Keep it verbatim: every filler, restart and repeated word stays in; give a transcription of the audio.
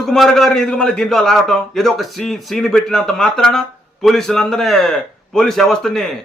కుమార్ గారిని ఎందుకు మళ్ళీ దీంట్లో లాగటం? ఏదో ఒక సీ సీన్ పెట్టినంత మాత్రాన పోలీసులందరినీ, పోలీస్ వ్యవస్థని.